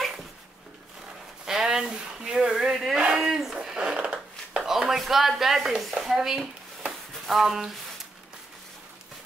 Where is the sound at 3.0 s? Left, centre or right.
Centre.